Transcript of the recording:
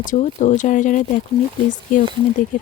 তো যারা যারা দেখোনি প্লিজ গিয়ে ওখানে দেখে।